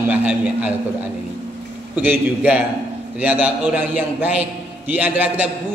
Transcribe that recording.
Memahami Al-Quran ini. Begitu juga ternyata orang yang baik di antara kita.